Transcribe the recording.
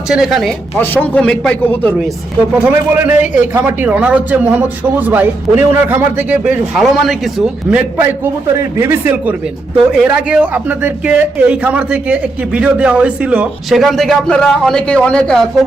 পাচ্ছেন এখানে অসংখ্য মেঘপাই কবুতর রয়েছে। তো প্রথমে বলে নেই, এই খামারটির ওনার হচ্ছে মোহাম্মদ সবুজ ভাই। উনি ওনার খামার থেকে বেশ ভালো মানের কিছু মেঘপাই কবুতরের বেবি সেল করবেন। তো এর আগেও আপনাদেরকে এই খামার থেকে একটি ভিডিও দেওয়া হয়েছিল, সেখান থেকে আপনারা অনেকে অনেক।